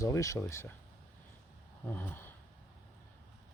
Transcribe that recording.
Залишилися. Ага.